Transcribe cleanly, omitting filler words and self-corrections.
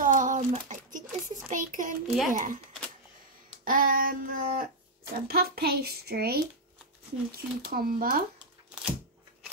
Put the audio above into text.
I think this is bacon. Yeah. Some puff pastry, some cucumber.